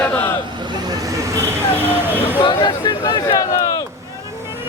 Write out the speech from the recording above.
കോൺഗ്രസിൻ പ്രതിഷേധം.